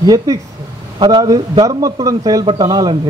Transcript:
Ethics, அதாவது தர்மத்துடன் செயல்பட்ட நாள் அன்று.